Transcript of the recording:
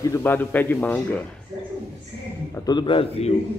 Aqui do bar do Pé de Manga, para todo o Brasil.